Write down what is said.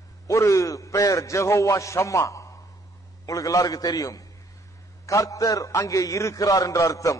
ஒரு பெயர் ஜெகோவா ஷம்மா, உங்களுக்கு எல்லாருக்கும் தெரியும். கர்த்தர் அங்கே இருக்கிறார் என்ற அர்த்தம்.